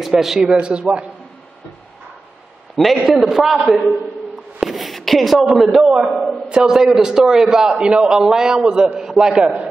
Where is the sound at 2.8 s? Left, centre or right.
Centre.